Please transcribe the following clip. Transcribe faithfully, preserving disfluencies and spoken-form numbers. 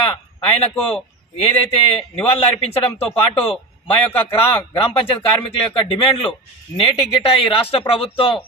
ఆయనకు ఏదైతే నివాళులు అర్పించడంతో పాటు మా యొక్క గ్రా గ్రామ పంచాయతీ కార్మికుల యొక్క డిమాండ్లు నేటి గిట ఈ రాష్ట్ర ప్రభుత్వం.